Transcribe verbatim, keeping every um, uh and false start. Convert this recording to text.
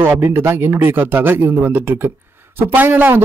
அப்படின்றது தான் என்னுடைய கருத்தாக இருந்து வந்துட்டு இருக்கு. ஸோ ஃபைனலாக வந்து.